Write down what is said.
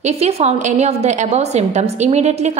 If you found any of the above symptoms, immediately